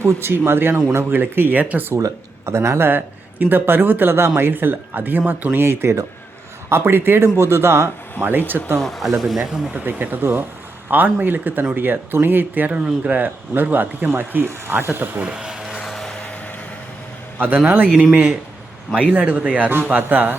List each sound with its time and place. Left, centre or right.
0.0 s speech: right
2.0 s speech: right
8.8 s speech: centre
9.4 s speech: right
15.3 s a sound: centre
15.8 s vehicle: centre
17.3 s a man's voice: right
19.1 s speech: right